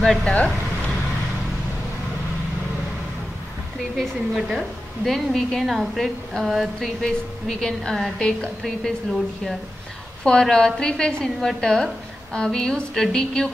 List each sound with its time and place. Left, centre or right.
0.0 s a woman's voice: centre
0.3 s a sound: centre
4.4 s a woman's voice: centre